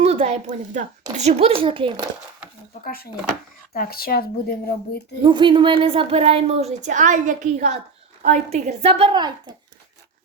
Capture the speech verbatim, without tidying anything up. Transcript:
Ну да, я понял, да. Ти ще будеш наклеювати? Ну, поки що ні. Так, зараз будемо робити. Ну він у мене забирає ножиці. Ай, який гад. Ай, тигр, забирайте.